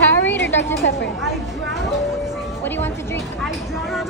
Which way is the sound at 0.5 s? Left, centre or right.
Left.